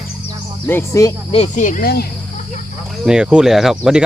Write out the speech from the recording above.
เลขสี่เลขสี่อีกหนึ่ง นี่ก็คู่แหล่ครับสวัสดีครับ